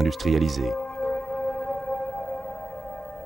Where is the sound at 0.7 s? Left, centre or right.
Left.